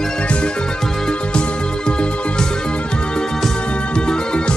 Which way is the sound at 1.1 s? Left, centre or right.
Left.